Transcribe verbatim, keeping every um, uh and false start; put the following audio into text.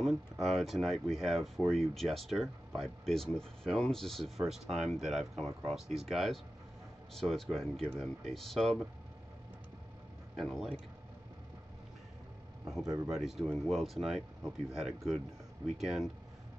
Uh, tonight we have for you Jester by Bismuth Films. This is the first time that I've come across these guys. So let's go ahead and give them a sub and a like. I hope everybody's doing well tonight. Hope you've had a good weekend.